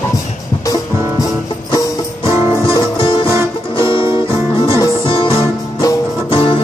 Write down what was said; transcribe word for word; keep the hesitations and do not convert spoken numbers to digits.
Anas.